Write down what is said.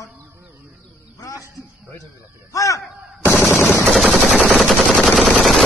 Fire!